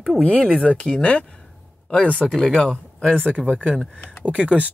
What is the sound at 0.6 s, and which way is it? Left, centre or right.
Speech, left.